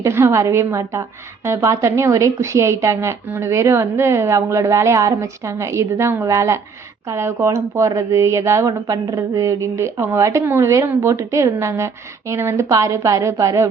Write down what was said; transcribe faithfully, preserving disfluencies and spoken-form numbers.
கிட்டலாம் வரவே மாட்டாள். அதை பார்த்தோன்னே ஒரே குஷி ஆகிட்டாங்க மூணு பேரும். வந்து அவங்களோட வேலையை ஆரம்பிச்சிட்டாங்க. இதுதான் அவங்க வேலை, கல கோலம் போடுறது, ஏதாவது ஒன்று பண்ணுறது அப்படின்ட்டு அவங்க பாட்டுக்கு மூணு பேரும் போட்டுகிட்டு இருந்தாங்க. என்னை வந்து பாரு பாரு பாரு.